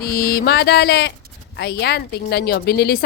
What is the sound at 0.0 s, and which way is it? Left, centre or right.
A woman's voice, left.